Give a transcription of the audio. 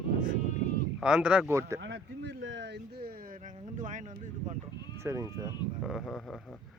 ஆந்திரா கோட்டு. ஆனால் திமிரில் இருந்து நாங்கள் அங்கேருந்து வாங்கிட்டு வந்து இது பண்ணுறோம். சரிங்க சார். ஆஹா.